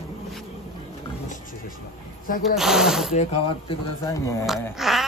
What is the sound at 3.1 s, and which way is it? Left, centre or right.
Speech, centre.